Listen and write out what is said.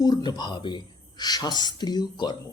সম্পূর্ণভাবে শাস্ত্রীয় কর্ম।